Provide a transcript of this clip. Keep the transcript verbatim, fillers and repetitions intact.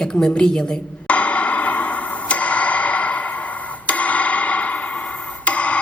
Як ми мріяли.